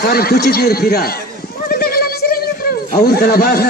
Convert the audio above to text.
सारी तू चीज नहीं फिरा। और तला बाखना।